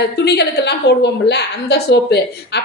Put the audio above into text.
துணிகளுக்கெல்லாம் போடுவோம்ல அந்த சோப்பு.